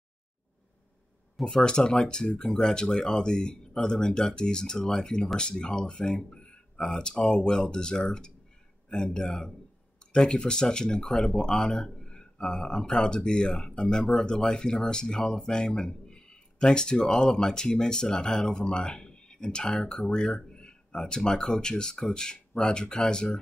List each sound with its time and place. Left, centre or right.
1.4 s speech: centre